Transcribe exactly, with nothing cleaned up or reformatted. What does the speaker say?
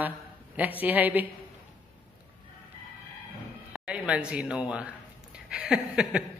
Eh, say hi, be. Hi man si Noah.